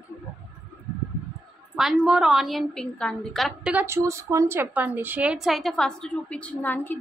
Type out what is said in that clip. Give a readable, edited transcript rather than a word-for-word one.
One more onion pink అండి. కరెక్ట్గా చూసుకొని చెప్పండి. షేడ్స్ అయితే ఫస్ట్ చూపించిన దానికి.